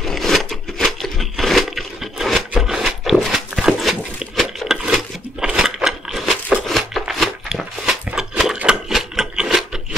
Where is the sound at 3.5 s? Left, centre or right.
Centre.